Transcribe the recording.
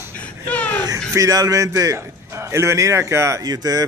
Finalmente, el venir acá y ustedes.